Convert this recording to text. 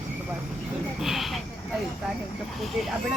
Ay, tayo. Abala.